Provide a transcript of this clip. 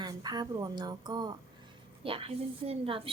ภาพรวมเนาะก็ อยากให้เพื่อนๆรับ